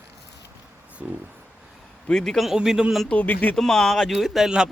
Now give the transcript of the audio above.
So, pwede kang uminom ng tubig dito mga kajuit dahil.